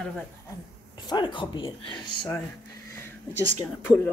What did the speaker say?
Out of it and photocopy it. So I'm just going to put it